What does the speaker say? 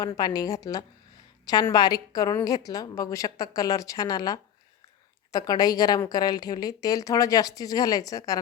पण पाणी घातलं, छान बारीक करून घेतलं. बघू शकता कलर छान आला. आता कढई गरम करायला ठेवली. तेल थोडं जास्तीच घालायचं कारण.